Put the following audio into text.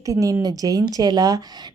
నిన్ను జయించేలా.